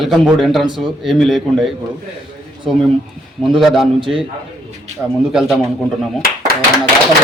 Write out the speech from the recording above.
Welcome board entrance ఏమీ లేకుండే ఇప్పుడు. సో మేము ముందుగా దాని నుంచి ముందుకు వెళ్తాం అనుకుంటున్నాము. ఎవరైనా దాతలు.